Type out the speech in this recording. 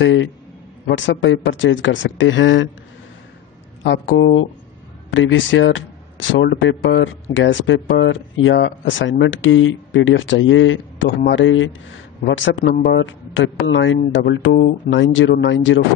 से व्हाट्सएप पर परचेज कर सकते हैं। आपको previous year solved paper, guess paper या असाइनमेंट की PDF चाहिए तो हमारे व्हाट्सएप नंबर 999229090।